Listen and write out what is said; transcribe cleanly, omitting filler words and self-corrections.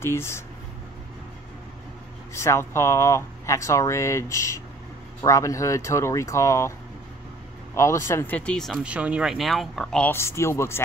Southpaw, Hacksaw Ridge, Robin Hood, Total Recall. All the 750s I'm showing you right now are all Steelbooks.